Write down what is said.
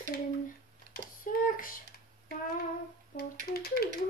7, 6, 5, 4, 3, 2.